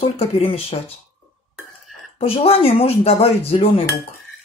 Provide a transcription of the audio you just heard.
Только перемешать. По желанию можно добавить зеленый лук.